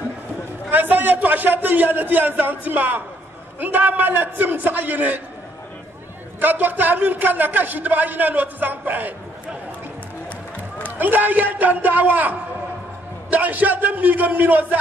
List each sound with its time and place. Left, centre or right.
0.7 s a man's voice: right
6.4 s a man's voice: right
11.0 s a man's voice: right